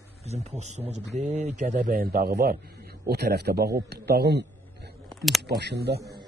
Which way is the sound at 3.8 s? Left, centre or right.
Right.